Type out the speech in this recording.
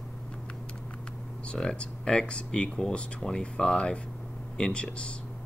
So that's x equals 25 inches.